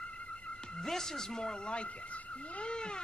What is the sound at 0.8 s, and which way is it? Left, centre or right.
Speech, centre.